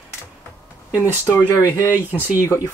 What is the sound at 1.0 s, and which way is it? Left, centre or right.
Speech, left.